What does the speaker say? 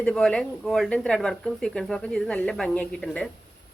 ഇതുപോലെ golden thread വർക്കും sequence വർക്കും ചെയ്ത് നല്ല ഭംഗിയാക്കിയിട്ടുണ്ട്.